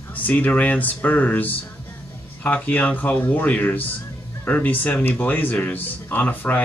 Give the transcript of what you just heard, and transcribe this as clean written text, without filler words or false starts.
C. Duran Spurs, Hockey on Call Warriors, Irby 70 Blazers, On a Friday.